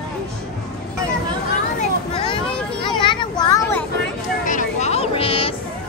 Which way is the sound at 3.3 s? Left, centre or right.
Centre.